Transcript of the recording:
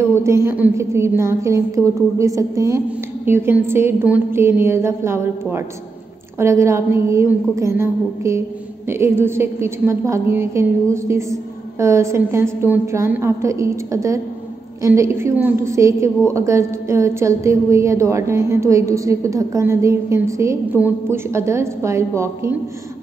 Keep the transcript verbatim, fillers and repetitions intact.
होते हैं उनके करीब ना खेलें क्योंकि वो टूट भी सकते हैं। You can say don't play near the flower pots. और अगर आपने ये उनको कहना हो कि एक दूसरे के पीछे मत भागिए, you can use this sentence don't run after each other. And if you want to say कि वो अगर चलते हुए या दौड़ रहे हैं तो एक दूसरे को धक्का न दें, you can say don't push others while walking.